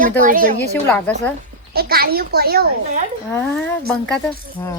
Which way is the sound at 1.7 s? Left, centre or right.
Right.